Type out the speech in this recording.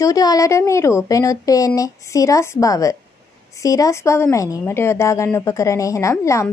චූටි ඔයාලට මේ රූපෙනුත් පේන්නේ සිරස් බව. සිරස් බව මැනීමට යොදා ගන්න උපකරණය එහෙනම් ලම්බ.